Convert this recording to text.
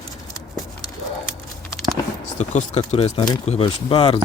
Jest to kostka, która jest na rynku chyba już bardzo